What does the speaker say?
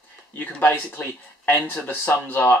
You can basically enter the sums are.